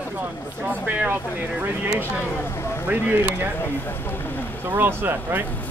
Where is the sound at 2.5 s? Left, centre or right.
Left.